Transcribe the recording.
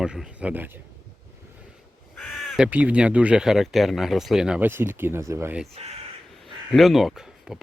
Можу згадати. Для півдня дуже характерна рослина, васильки називається. Льонок.